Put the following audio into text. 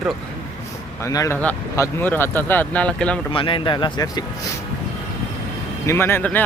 12 ಅಲ್ಲ, 13, ಹತ್ತತ್ರ 14 ಕಿಲೋಮೀಟ್ರ್ ಮನೆಯಿಂದ ಎಲ್ಲ ಸೇರಿಸಿ. ನಿಮ್ಮ ಮನೆ ಅಂದ್ರೆ.